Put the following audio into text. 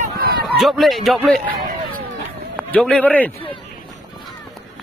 Jop le, jop le. Jop le barin.